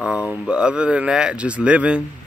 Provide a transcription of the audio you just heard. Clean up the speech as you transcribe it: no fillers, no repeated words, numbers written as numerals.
But other than that, just living.